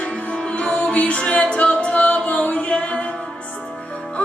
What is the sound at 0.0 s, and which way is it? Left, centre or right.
Music, centre.